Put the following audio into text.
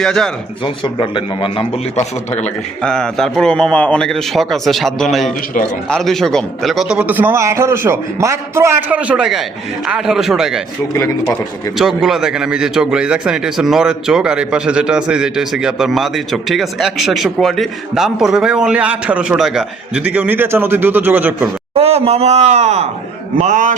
2000। Johnson blood line মামা, নাম বললেই 5000 টাকা লাগে। হ্যাঁ, তারপরও মামা অনেকের শখ আছে, সাধ্য নাই। 200 টাকা কম। আর 200 কম, তাহলে কত পড়তেছে মামা? 1800, মাত্র 1800 টাকায়, 1800 টাকায়। চোখগুলা কিন্তু পাথর চোখের। চোখগুলো দেখেন, আমি যে চোখগুলো এই দেখছেন, এটা হচ্ছে নরের চোখ, আর এই পাশে যেটা আছে যেটা হচ্ছে কি আপনার মাদির চোখ, ঠিক আছে? 100 100 কোয়ালিটি, দাম পড়বে ভাই অনলি 1800 টাকা। যদি কেউ নিতে চান অতি দ্রুত যোগাযোগ করবে। ও মামা, মা।